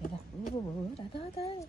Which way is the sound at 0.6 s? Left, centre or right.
Left.